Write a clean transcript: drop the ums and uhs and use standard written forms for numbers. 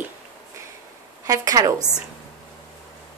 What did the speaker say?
Have cuddles.